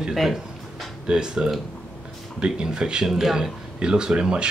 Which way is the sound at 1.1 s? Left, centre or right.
Centre.